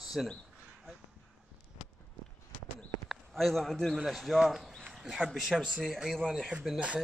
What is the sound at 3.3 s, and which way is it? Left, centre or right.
Speech, centre.